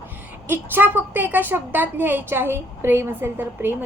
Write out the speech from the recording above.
इच्छा फक्त एका शब्दात लिहायची आहे. प्रेम असेल तर प्रेम.